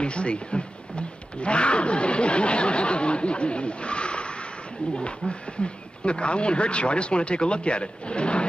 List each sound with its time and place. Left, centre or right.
0.0 s wild animals: left
5.3 s speech: left